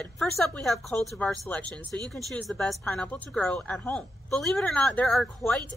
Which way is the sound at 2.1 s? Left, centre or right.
Centre.